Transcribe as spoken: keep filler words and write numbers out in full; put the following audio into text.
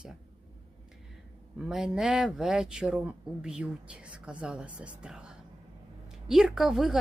Мене вечором уб'ють, сказала сестра. Ірка вигадала.